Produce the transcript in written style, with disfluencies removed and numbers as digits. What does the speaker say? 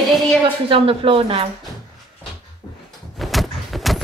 Scruffy's on the floor now.